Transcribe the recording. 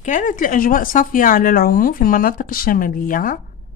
كانت الأجواء صافية على العموم في المناطق الشمالية.